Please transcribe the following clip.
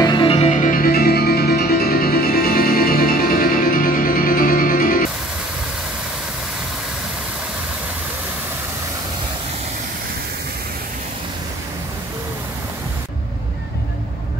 (no speech)